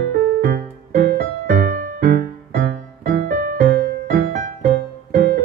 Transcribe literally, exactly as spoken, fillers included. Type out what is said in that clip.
(no speech)